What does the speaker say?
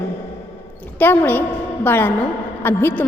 त्यामुळे बाळांनो, आम्ही.